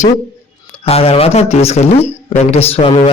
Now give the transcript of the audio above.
ఆ తర్వాత తీసుకెళ్ళి వెంకటేశ్వర స్వామి.